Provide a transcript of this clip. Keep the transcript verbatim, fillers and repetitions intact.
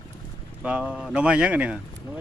บ่หน่อไม้ยังอันนี้ฮะ?